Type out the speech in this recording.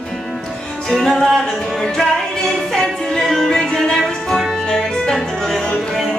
Soon a lot of them were dried in fancy little rigs, and they were sporting their expensive little grins.